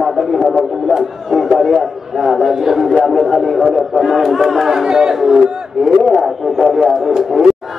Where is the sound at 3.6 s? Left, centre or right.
Centre.